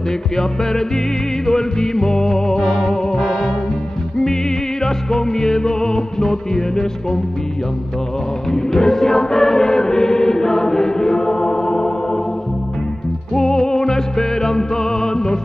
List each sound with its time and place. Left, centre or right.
0.4 s music: centre
4.8 s music: centre
8.5 s music: centre
13.3 s music: centre